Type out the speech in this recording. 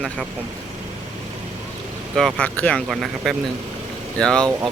นะครับผม ก็พักเครื่องก่อนนะครับแป๊บหนึ่งเดี๋ยวเราออก